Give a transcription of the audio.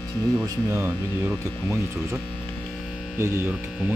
지금 여기 보시면 여기 이렇게 구멍이 있죠, 그죠? 여기 이렇게 구멍.